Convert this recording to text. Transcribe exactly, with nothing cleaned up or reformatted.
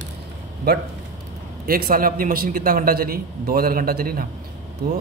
But एक साल में अपनी मशीन कितना घंटा चली, दो हज़ार घंटा चली ना। तो।